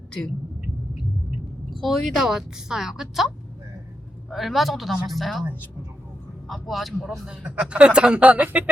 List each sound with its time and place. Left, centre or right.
1.8 s a woman's voice: centre
6.5 s a woman's voice: centre
7.3 s speech: right